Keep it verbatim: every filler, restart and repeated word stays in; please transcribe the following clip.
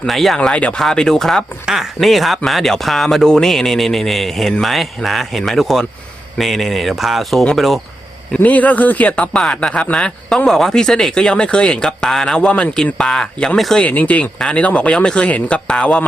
ไหนอย่างไรเดี๋ยวพาไปดูครับอ่ะนี่ครับมาเดี๋ยวพามาดูนี่นี่นี่นี่เห็นไหมนะ เห็นไหมทุกคน นี่นี่นี่เดี๋ยวพาซูมเข้าไปดู นี่ก็คือเขียดตะปาดนะครับนะ ต้องบอกว่าพี่เซนเอกก็ยังไม่เคยเห็นกับตานะว่ามันกินปลา ยังไม่เคยเห็นจริงๆนะนี่ต้องบอกว่ายังไม่เคยเห็นกับตาว่า